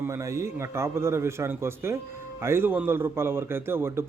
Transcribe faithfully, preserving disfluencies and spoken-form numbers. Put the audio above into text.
ఇంకా టాప్ ధర విషయానికి వస్తే ఐదు వందల రూపాయల వరకు అయితే వడ్డీ.